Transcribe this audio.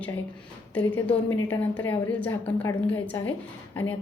आहे. तर इथे 2 मिनिटानंतर यावरील झाकण काढून घ्यायचं आहे आणि.